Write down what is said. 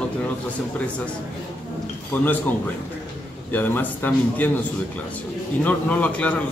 No tener otras empresas, pues no es congruente. Y además está mintiendo en su declaración. Y no lo aclara.